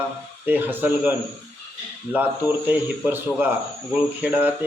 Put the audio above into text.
ते हसलगण, लातूर ते हिपरसोगा, गुळखेडा ते.